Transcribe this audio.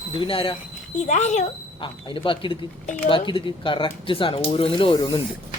ഇത് പിന്നെ ആരാ? ഇതാരോ? ആ, അതിന് ബാക്കി എടുക്ക്, ബാക്കി എടുക്ക്. കറക്റ്റ് സാധനം ഓരോന്നിലും ഓരോന്നുണ്ട്.